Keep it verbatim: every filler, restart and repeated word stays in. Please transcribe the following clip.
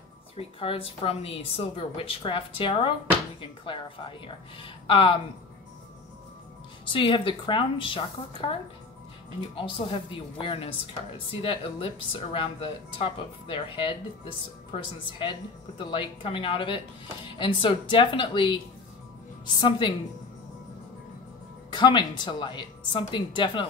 Three cards from the Silver Witchcraft Tarot. We can clarify here. Um, so you have the Crown Chakra card, and you also have the Awareness card. See that ellipse around the top of their head, this person's head with the light coming out of it? And so definitely something coming to light, something definitely.